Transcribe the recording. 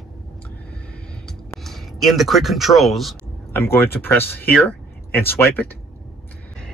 In the quick controls, I'm going to press here and swipe it.